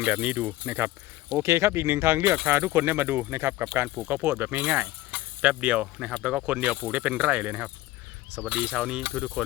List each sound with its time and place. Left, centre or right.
0.0 s speech: right
1.4 s speech: right
2.5 s speech: right
3.8 s speech: right
4.8 s speech: right